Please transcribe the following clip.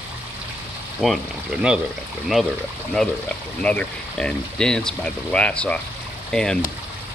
One after another, after another, after another, after another, and dance my little ass off. And